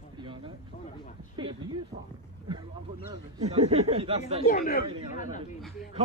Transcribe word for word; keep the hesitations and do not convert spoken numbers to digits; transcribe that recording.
You want that? Peter, do you I got nervous. That's, that's Go on then.